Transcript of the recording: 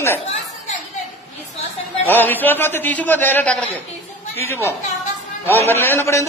విశ్వాసం అయితే తీసిపో, డైరెక్ట్ అక్కడికి తీసిపో. మరి లేనప్పుడు ఎందుకు?